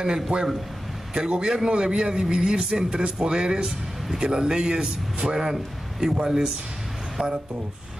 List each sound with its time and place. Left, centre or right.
0.0 s a man's voice: right
5.5 s a man's voice: centre